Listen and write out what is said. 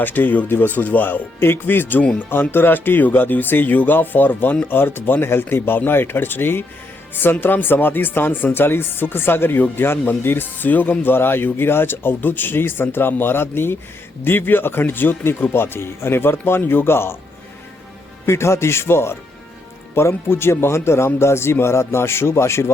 રાષ્ટ્રીય યોગ દિવસ ઉજવાયો. 21 જૂન આંતરરાષ્ટ્રીય યોગા દિવસે "Yoga for One Earth One હેલ્થની ભાવના હેઠળ શ્રી સંતરામ સમાધિ સ્થાન સંચાલિત સુખસાગર યોગ ધ્યાન મંદિર સુયોગમ દ્વારા યોગીરાજ અવધૂત શ્રી સંતરામ મહારાજની દિવ્ય અખંડ જ્યોતની કૃપાથી અને વર્તમાન યોગા પીઠાધીશ્વર પરમ પૂજ્ય મહંત રામદાસજી મહારાજના શુભ આશીર્વાદ.